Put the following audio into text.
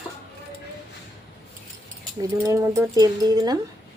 বেলুনের মধ্যেও তেল দিয়ে দিলাম।